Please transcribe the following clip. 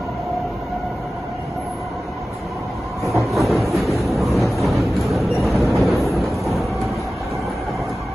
(no speech)